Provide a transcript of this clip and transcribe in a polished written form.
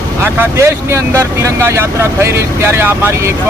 આખા દેશની અંદર તિરંગા યાત્રા થઈ રહી છે, ત્યારે આ મારી 100.